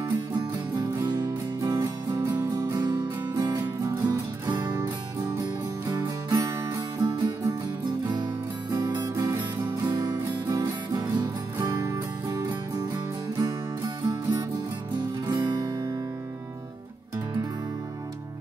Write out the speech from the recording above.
(no speech)